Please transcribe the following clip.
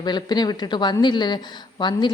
വെളുപ്പിനെ വിട്ടിട്ട് വന്നില്ല.